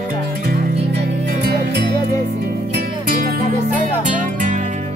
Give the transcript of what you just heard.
Aquí quería. ¿Qué dice? En la cabecera.